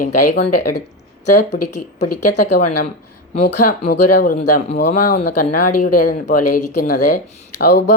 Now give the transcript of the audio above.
കൈകൊണ്ട് എടുത്ത് പിടിക്കത്തക്കവണ്ണം മുഖമുകുരവൃന്ദം മുഖമാവുന്ന കണ്ണാടിയുടേത് പോലെ ഇരിക്കുന്നത്.